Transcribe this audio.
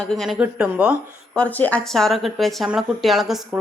ഇങ്ങനെ കിട്ടുമ്പോൾ കുറച്ച് അച്ചാറൊക്കെ ഇട്ട് വെച്ചാൽ നമ്മളെ കുട്ടികളൊക്കെ സ്കൂൾ.